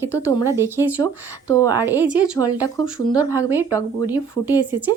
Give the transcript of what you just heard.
তো তোমরা দেখেছো। তো আর এই যে ঝোলটা খুব সুন্দরভাবে টকবগিয়ে ফুটে এসেছে।